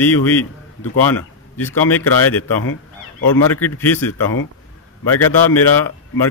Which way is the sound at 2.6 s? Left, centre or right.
Left.